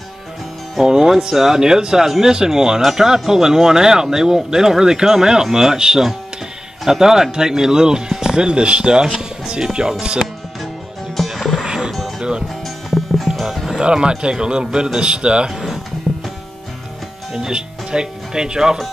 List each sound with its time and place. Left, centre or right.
0.8 s speech: centre
9.1 s music: centre
9.5 s speech: centre
11.2 s music: centre
11.6 s music: centre
12.2 s speech: right
12.6 s music: centre
13.7 s a man's voice: right
15.5 s music: centre
16.1 s music: centre
17.3 s speech: centre